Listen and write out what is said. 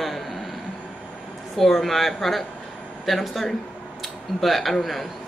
For my product that I'm starting, but I don't know.